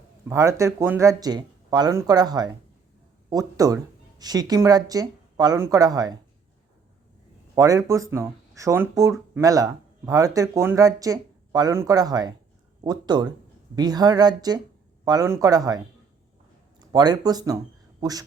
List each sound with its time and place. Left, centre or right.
0.3 s speech: centre
7.5 s speech: centre
16.9 s speech: centre